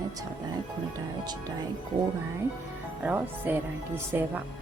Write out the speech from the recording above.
6တိုင်9တိုင်7တိုင်9တိုင်အဲ့တော့10တိုင်ဒီ10ပေါက်။